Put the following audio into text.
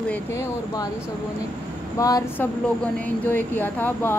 हुए थे और बाहर सब लोगों ने एंजॉय किया था। बाहर।